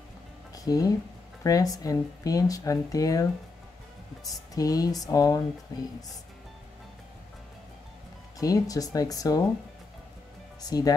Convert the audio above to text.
Okay, press and pinch until it stays on place. Okay, just like so. See that?